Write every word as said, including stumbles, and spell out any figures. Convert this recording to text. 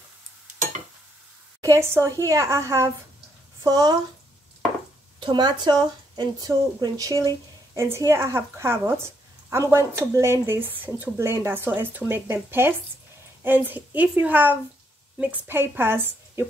Okay, so here I have four tomato and two green chili, and here I have carrots. I'm going to blend this into blender so as to make them paste. And if you have mixed peppers, you